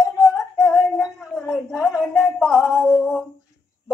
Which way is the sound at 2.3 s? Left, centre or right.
Centre.